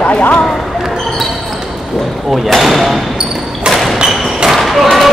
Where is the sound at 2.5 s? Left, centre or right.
Centre.